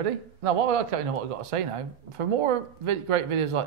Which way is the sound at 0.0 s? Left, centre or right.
Right.